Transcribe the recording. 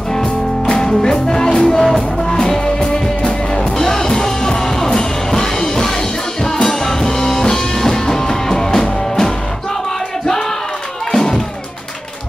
冷たいお前。ラスト。はいはい、なんだ。どうもありがとう。